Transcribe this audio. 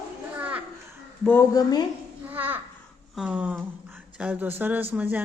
બહુ ગમે? હા. ચાલો તો સરસ મજા.